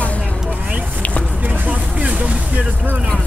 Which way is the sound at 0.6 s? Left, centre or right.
Right.